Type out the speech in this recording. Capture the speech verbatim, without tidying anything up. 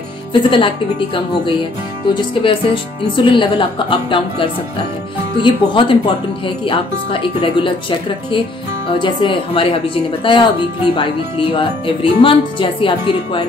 Physical activity कम हो गई है, तो जिसकी वजह से इंसुलिन लेवल आपका अप डाउन कर सकता है। तो ये बहुत इंपॉर्टेंट है कि आप उसका एक रेगुलर चेक रखें, जैसे हमारे हबी जी ने बताया, weekly, by weekly और एवरी मंथ जैसी आपकी रिक्वायरमेंट।